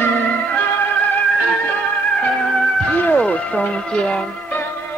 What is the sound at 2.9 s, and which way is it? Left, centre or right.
Music, left.